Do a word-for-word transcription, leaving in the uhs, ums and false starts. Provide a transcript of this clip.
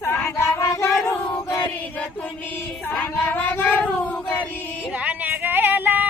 सांगावा घरू घरी ग तुम्ही सांगावा घरू घरी. गाण्या गायला.